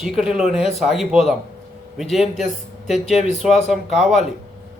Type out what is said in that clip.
చీకటిలోనే సాగిపోదాం. విజయం తెచ్చే విశ్వాసం కావాలి.